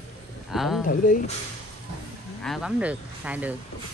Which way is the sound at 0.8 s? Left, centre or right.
Left.